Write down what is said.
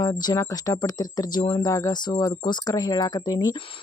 ಜನ ಕಷ್ಟಪಡ್ತಿರ್ತಾರೆ ಜೀವನದಾಗ. ಸೊ ಅದಕ್ಕೋಸ್ಕರ ಹೇಳಾಕತ್ತೇನಿ.